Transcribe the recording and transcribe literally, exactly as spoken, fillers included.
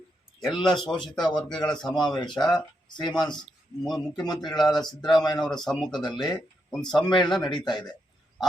ಎಲ್ಲ ಶೋಷಿತ ವರ್ಗಗಳ ಸಮಾವೇಶ ಶ್ರೀಮಾನ್ ಸ್- ಮು- ಮುಖ್ಯಮಂತ್ರಿಗಳಾದ ಸಿದ್ದರಾಮಯ್ಯನವರ ಸಮ್ಮುಖದಲ್ಲಿ ಒಂದು ಸಮ್ಮೇಳನ ನಡೀತಾ ಇದೆ.